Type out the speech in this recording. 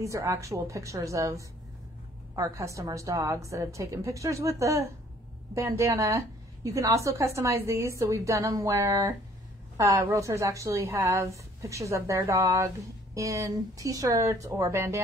These are actual pictures of our customers' dogs that have taken pictures with the bandana. You can also customize these. So we've done them where realtors actually have pictures of their dog in t-shirts or bandanas.